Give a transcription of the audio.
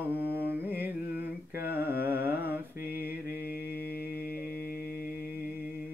الكافرين.